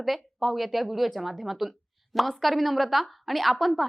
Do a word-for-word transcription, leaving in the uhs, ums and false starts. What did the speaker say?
पाहूया त्या व्हिडिओच्या माध्यमातून. नमस्कार, मी नम्रता आणि आपण पाहत.